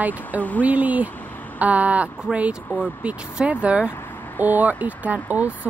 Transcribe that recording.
Like a really great or big feather, or it can also